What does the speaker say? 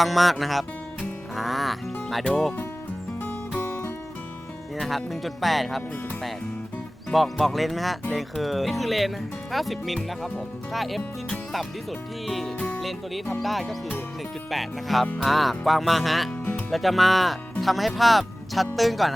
างมากนะครับ มาดู นี่นะครับ 1.8 ครับ 1.8 บอกเลนส์ไหมฮะ เลนส์คือ นี่คือเลนส์50 มิลนะครับผม ค่า f ที่ต่ำที่สุดที่เลนส์ตัวนี้ทำได้ก็คือ 1.8 นะครับ ครับ กว้างมากฮะ เราจะมาทำให้ภาพชัดตื้นก่อน